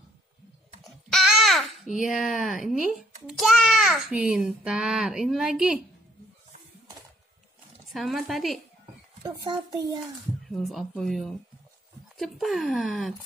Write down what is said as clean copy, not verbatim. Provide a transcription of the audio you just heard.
A. Iya, ini? Ja. Pintar. Ini lagi. Sama tadi. Huruf apa ya? Huruf apa ya? Cepat.